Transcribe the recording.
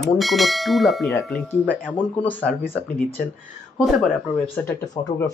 এমন কোনো টুল আপনি রাখলেন কিংবা এমন কোনো সার্ভিস আপনি দিচ্ছেন, হতে পারে আপনার ওয়েবসাইটে একটা ফটোগ্রাফি।